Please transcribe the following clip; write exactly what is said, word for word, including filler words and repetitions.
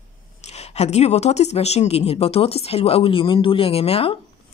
هتجيبي بطاطس بعشرين جنيه. البطاطس حلوة قوي اليومين دول يا جماعة.